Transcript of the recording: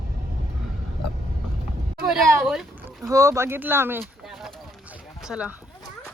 हो, बघितलं आम्ही. चला.